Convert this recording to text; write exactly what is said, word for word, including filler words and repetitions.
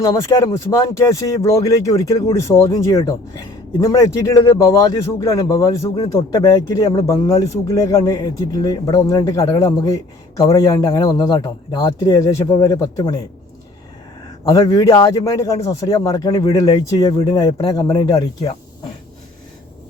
നമസ്കാരം, Usman K C ബ്ലോഗിലേക്ക് ഒരിക്കൽ കൂടി സ്വാഗതം ചെയ്യട്ടോ. ഇന്ന് നമ്മൾ എത്തിയിട്ടുള്ളത് ബവാദി സൂക്കിലാണ്. ബവാദി സൂക്കിന് തൊട്ട ബാക്കിൽ നമ്മൾ ബംഗാളി സൂക്കിലേക്കാണ് എത്തിയിട്ടുള്ളത്. ഇവിടെ ഒന്ന് രണ്ട് കടകൾ നമുക്ക് കവർ ചെയ്യാണ്ട് അങ്ങനെ വന്നതാട്ടോ. രാത്രി ഏകദേശം ഇപ്പോൾ വരെ പത്ത് മണിയായി. അപ്പോൾ വീഡിയോ ആദ്യമായിട്ട് കണ്ട് സബ്സ്ക്രൈബ് ചെയ്യാൻ മറക്കണേ. വീഡിയോ ലൈക്ക് ചെയ്യുക, വീഡിയോ അഭിപ്രായം കമൻറ്റായിട്ട് അറിയിക്കുക.